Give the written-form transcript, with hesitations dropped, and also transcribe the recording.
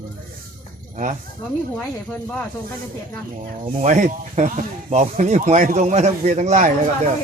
ฮะ บ่มีหวยให้เพิ่นบ่ส่งไปในเพจนะ อ๋อหมวย บอกว่ามีหวยส่งมาทั้งเฟซทั้งไลน์นะครับเด้อ